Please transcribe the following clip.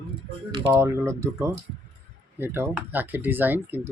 বাউলগুলো দুটো, এটাও একই ডিজাইন কিন্তু।